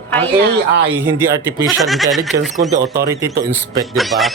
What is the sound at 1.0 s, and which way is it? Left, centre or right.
Speech, centre.